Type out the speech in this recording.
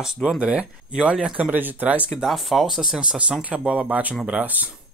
Do André. E olhem a câmera de trás, que dá a falsa sensação que a bola bate no braço.